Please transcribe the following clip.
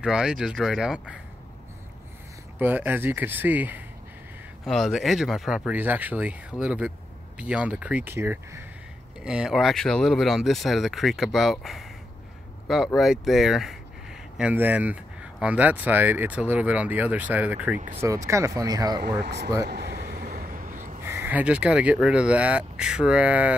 Dry, just dried out. But as you can see, the edge of my property is actually a little bit beyond the creek here, or actually a little bit on this side of the creek, about right there. And then on that side, it's a little bit on the other side of the creek. So it's kind of funny how it works, but I just got to get rid of that trash.